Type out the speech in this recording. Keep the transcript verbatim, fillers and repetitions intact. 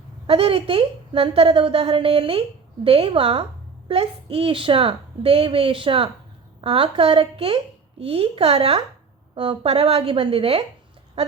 ಅದೇ ರೀತಿ ನಂತರದ ಉದಾಹರಣೆಯಲ್ಲಿ ದೇವ ಪ್ಲಸ್ ಈಶ, ದೇವೇಶ. ಆಕಾರಕ್ಕೆ ಈಕಾರ ಪರವಾಗಿ ಬಂದಿದೆ.